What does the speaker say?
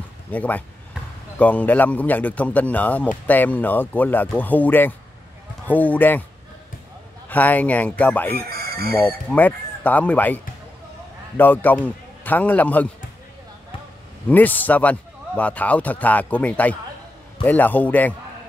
Nha các bạn. Còn Đại Lâm cũng nhận được thông tin nữa, một tem nữa của Hu Đen. Hu Đen 2000K7 1m87, đôi công Thắng Lâm Hưng, Nisavan và Thảo Thật Thà của miền Tây. Đấy là Hu Đen.